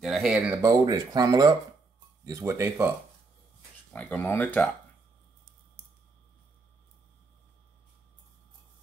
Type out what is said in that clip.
That I had in the bowl that's crumbled up. This is what they for. Sprinkle them on the top.